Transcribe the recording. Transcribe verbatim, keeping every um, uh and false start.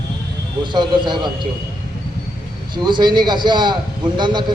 घोसाळकर साहेब आमचे होते. शिवसैनिक अशा गुंडांना कधी.